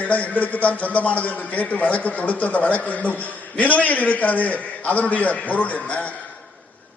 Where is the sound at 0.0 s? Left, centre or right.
Left.